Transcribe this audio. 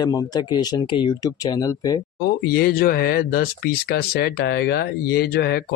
ममता creation के YouTube channel पे। तो ये जो है 10 पीस का सेट आएगा। ये जो है।